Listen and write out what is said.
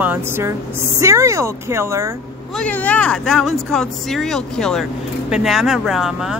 Monster. Serial Killer. Look at that. That one's called Serial Killer. Bananarama.